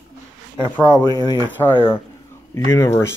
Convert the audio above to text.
And probably in the entire universe.